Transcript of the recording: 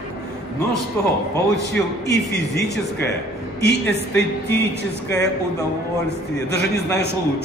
Ну что, получил и физическое, и эстетическое удовольствие. Даже не знаю, что лучше.